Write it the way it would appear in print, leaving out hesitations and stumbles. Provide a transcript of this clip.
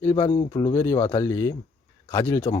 일반 블루베리와 달리 가지를 좀